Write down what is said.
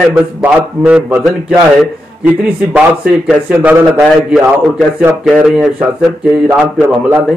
बस बात में वजन क्या है कि इतनी सी बात से कैसे अंदाजा लगाया गया और कैसे आप कह रहे हैं शाह साहब कि ईरान पे अब हमला नहीं।